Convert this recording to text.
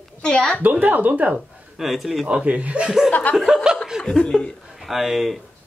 Yeah. Don't tell, don't tell. No, actually, Okay. Actually, I.